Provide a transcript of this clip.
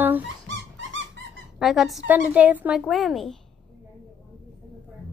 I got to spend a day with my Grammy.